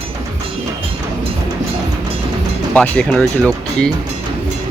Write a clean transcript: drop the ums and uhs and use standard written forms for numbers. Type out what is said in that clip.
পাশে এখানে রয়েছে লক্ষ্মী।